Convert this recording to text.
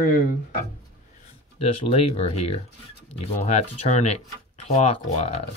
This lever here, you're going to have to turn it clockwise.